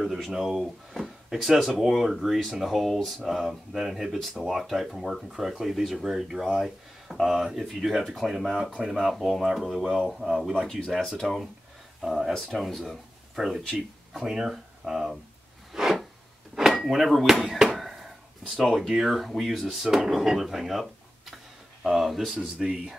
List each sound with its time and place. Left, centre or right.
0.0 s speech: centre
8.7 s speech: centre
14.2 s speech: centre
15.7 s a sound: centre
16.8 s speech: centre
18.6 s speech: centre
21.8 s speech: centre
22.4 s speech: right